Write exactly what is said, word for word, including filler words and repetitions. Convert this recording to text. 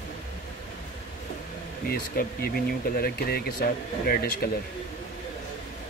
ये इसका ये भी न्यू कलर है, ग्रे के साथ रेडिश कलर।